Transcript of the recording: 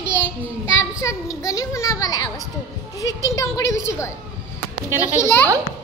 দিয়ে। তাৰপিছত নিগনি শুনা পালে আৱাজটো, তাৰপিছত টিং টং কৰি গুচি গ'ল। কেনেকৈ গুচি গ'ল?